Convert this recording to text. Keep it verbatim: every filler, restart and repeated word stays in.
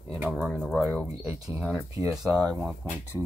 And I'm running the Ryobi eighteen hundred P S I one point two.